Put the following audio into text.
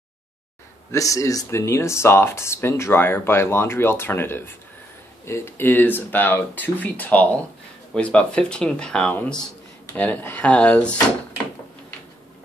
This is the Ninasoft Spin Dryer by Laundry Alternative. It is about 2 feet tall, weighs about 15 pounds, and it has